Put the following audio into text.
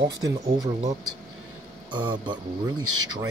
Often overlooked, but really striking.